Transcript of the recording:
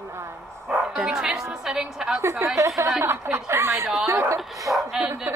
We changed the setting to outside so that you could hear my dog. And.